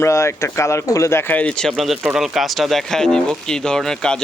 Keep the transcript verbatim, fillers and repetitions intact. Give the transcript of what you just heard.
আমরা একটা কালার খুলে দেখাই দিচ্ছি আপনাদের, টোটাল কাজটা দেখায় দিব কি ধরনের কাজ।